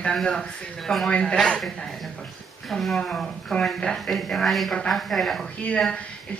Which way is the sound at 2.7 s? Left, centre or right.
Centre.